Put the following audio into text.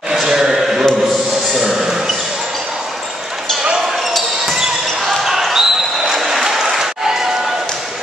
Jared Gross serves.